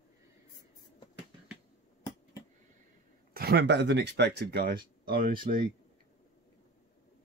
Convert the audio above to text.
That went better than expected, guys. Honestly.